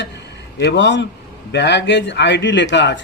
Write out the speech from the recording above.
এবং baggage ID লেখা আছে।